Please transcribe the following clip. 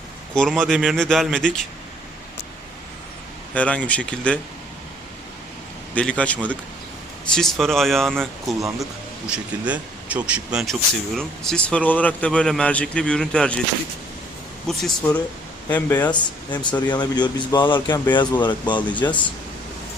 Koruma demirini delmedik. Herhangi bir şekilde delik açmadık. Sis farı ayağını kullandık bu şekilde. Çok şık, ben çok seviyorum. Sis farı olarak da böyle mercekli bir ürün tercih ettik. Bu sis farı hem beyaz hem sarı yanabiliyor. Biz bağlarken beyaz olarak bağlayacağız.